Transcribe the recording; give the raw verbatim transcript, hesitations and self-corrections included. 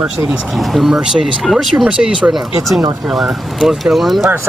Mercedes key. Your Mercedes. Where's your Mercedes right now? It's in North Carolina. North Carolina? Or